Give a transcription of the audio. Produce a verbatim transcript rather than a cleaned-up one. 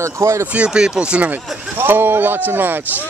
Quite a few people tonight. Oh, lots and lots.